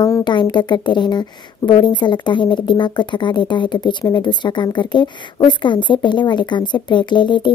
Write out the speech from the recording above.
Time तक करते रहना बोरिंग सा लगता है, मेरे दिमाग को थका देता है। तो बीच में मैं दूसरा काम करके उस काम से, पहले वाले काम से ब्रेक ले लेती।